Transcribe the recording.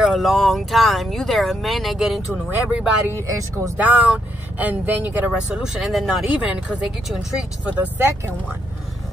A long time. You there a minute getting to know everybody, ish goes down, and then you get a resolution, and then not even, because they get you intrigued for the second one.